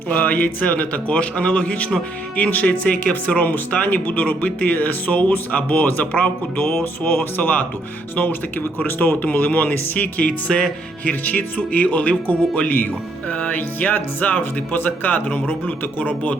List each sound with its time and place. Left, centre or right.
0.1 s speech: left
11.1 s speech: left